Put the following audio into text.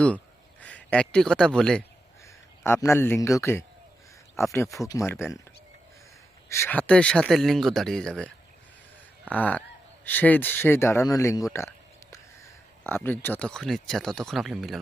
একটি কথা বলে আপনার লিঙ্গকে আপনি ফুঁক মারবেন, সাথে সাথে লিঙ্গ দাঁড়িয়ে যাবে। আর সেই দাঁড়ানো লিঙ্গটা আপনি যতক্ষণ ইচ্ছা ততক্ষণ আপনি মিলন।